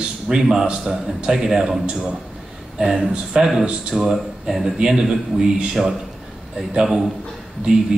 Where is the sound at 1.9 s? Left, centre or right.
Right.